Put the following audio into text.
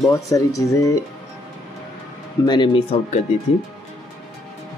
बहुत सारी चीज़ें मैंने मिस आउट कर दी थी।